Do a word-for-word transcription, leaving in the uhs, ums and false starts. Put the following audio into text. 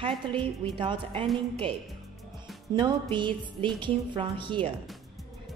Tightly without any gap. No beads leaking from here.